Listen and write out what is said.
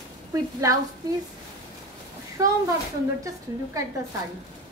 With blouse piece, অসম্ভব সুন্দর। Just look at the saree.